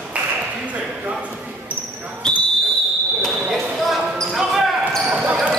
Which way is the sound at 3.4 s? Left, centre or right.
Centre.